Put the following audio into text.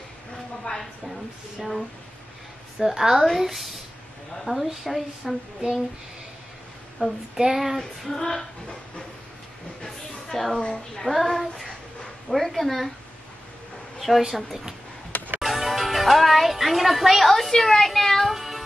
So I'll show you something of that. So, but we're gonna show you something. Alright, I'm gonna play Osu right now.